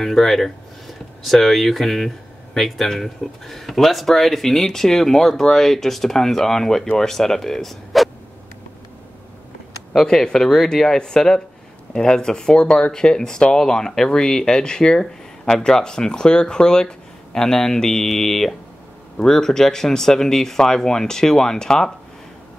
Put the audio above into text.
And brighter. So you can make them less bright if you need to, more bright, just depends on what your setup is. Okay, for the rear DI setup, it has the 4-bar kit installed on every edge here. I've dropped some clear acrylic and then the rear projection 7512 on top.